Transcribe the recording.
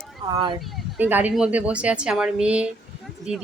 আর এই গাড়ির মধ্যে বসে আছে আমার মেয়ে, দিদি।